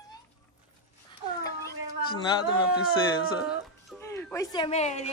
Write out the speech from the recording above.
Oh, meu De nada, minha princesa. Você merece.